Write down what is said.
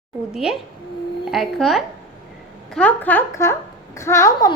দিয়ে এখন খাও খাও খাও খাও।